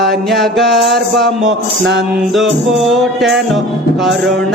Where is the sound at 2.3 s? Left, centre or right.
Centre.